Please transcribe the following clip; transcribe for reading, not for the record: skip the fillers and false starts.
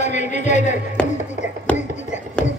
मिलकी क्या इधर?